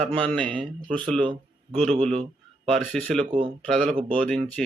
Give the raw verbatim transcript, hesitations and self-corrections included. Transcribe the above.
ధర్మాన్ని ఋషులు, గురువులు వారి శిష్యులకు, ప్రజలకు బోధించి.